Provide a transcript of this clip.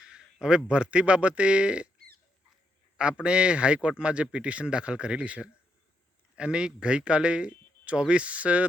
હવે ભરતી બાબતે આપણે હાઈકોર્ટમાં જે પિટિશન દાખલ કરેલી છે, એની ગઈકાલે 24.